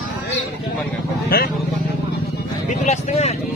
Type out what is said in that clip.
Hah? 17,5.